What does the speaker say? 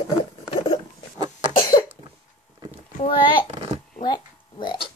What? What? What?